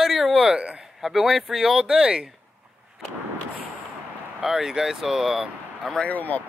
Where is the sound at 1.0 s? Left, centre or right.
Centre.